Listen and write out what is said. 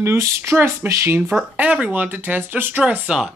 New stress machine for everyone to test their stress on.